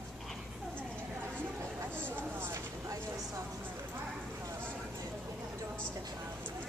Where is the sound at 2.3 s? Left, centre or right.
Right.